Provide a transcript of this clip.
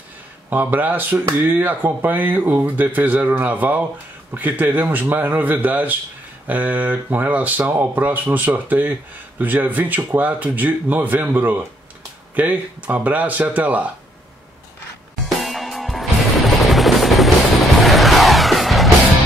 Um abraço e acompanhem o Defesa Aeronaval, porque teremos mais novidades com relação ao próximo sorteio do dia 24 de novembro. Ok? Um abraço e até lá!